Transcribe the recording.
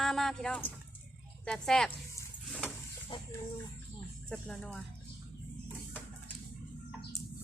มา มาพี่น้อง แซ่บๆ แซ่บนัวๆ